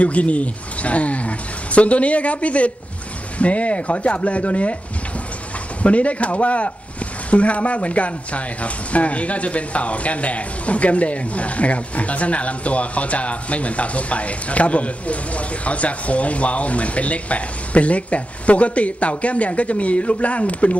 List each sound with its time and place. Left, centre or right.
0.0 s speech: left
5.8 s speech: left